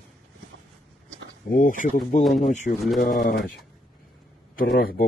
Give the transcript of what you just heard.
Ох, что тут было ночью, блядь. Трах.